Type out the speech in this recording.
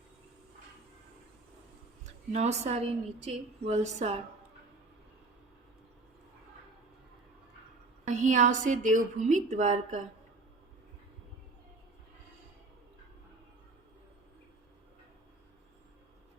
નવસારી નીચે વલસાડ. અહીં આવશે દેવભૂમિ દ્વારકા.